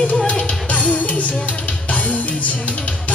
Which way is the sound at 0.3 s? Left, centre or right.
Left.